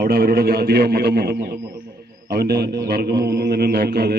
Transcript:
അവിടെ അവരുടെ ജാതിയോ മതമോ അവന്റെ വർഗമോ ഒന്നും തന്നെ നോക്കാതെ.